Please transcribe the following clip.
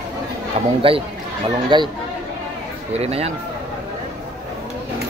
Kamunggay, malunggay. Pwede na yan.